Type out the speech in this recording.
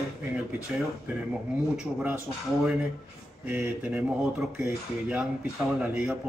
En el picheo tenemos muchos brazos jóvenes, tenemos otros que ya han pisado en la liga.